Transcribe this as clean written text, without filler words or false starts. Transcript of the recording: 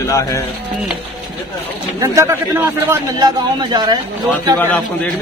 मिला है। जनता का कितना आशीर्वाद मिल रहा, गांव में जा रहे हैं? आशीर्वाद आपको देख।